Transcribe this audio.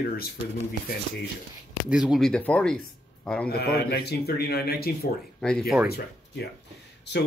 For the movie Fantasia. This will be the 40s, around the 40s. 1939, 1940. 1940. Yeah, that's right. Yeah. So.